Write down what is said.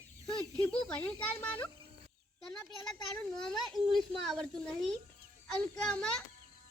હું થીબુ ભણે તાર માનું. તને પહેલા તારું નામ ઇંગ્લિશમાં આવડતું નહીં અને કે અમે.